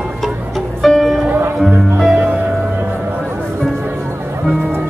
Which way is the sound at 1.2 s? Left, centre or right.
Right.